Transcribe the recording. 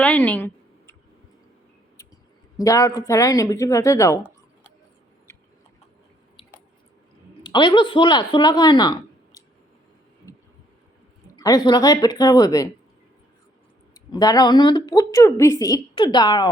ফেলাই নেই, দাঁড়াও একটু ফেলাই নেই, বেশি ফেলতে দাও। আর এগুলো ছোলা, ছোলা খায় না। আরে ছোলা খায় পেট খারাপ হবে। দাঁড়াও, অন্য মধ্যে প্রচুর বেশি, একটু দাঁড়াও।